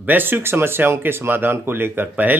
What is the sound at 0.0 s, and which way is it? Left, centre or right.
Speech, right.